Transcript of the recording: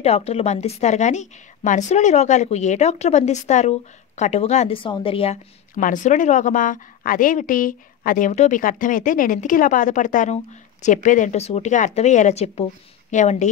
డాక్టర్లు మందిస్తారు కానీ మనసులోని రోగాలకు ఏ డాక్టర్ బంధిస్తారు? కటువుగా అంది సౌందర్య. మనసులోని రోగమా? అదేమిటి? అదేమిటో మీకు అర్థమైతే నేను ఎందుకు ఇలా బాధపడతాను? చెప్పేదేంటో సూటిగా అర్థమయ్యేలా చెప్పు. ఏమండి?